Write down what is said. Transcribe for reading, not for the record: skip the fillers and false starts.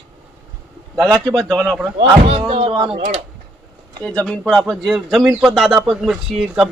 દાદા, કે બાદ જવાનું આપણે? આપણે આમ જવાનું. એ જમીન પર આપણે જે જમીન પર દાદા પગ મૂકીએ.